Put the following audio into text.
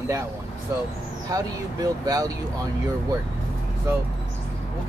That one. So how do you build value on your work? So we'll